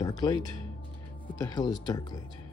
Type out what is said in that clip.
Darklight? What the hell is Darklight?